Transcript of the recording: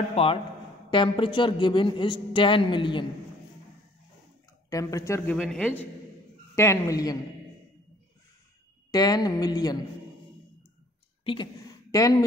Part, temperature given is 10 million, temperature given is 10 million, 10 million, ठीक है, 10।